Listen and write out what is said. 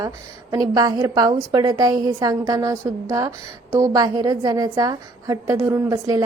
आणि बाहेर पाऊस पडत आहे हे सांगताना सुद्धा तो बाहेरच जाण्याचा हट्ट धरून बसलेला.